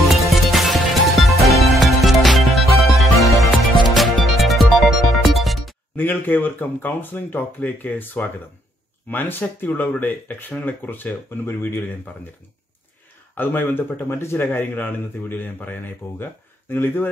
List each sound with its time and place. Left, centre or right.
0.1 s music: centre
5.9 s speech: left
13.3 s speech: left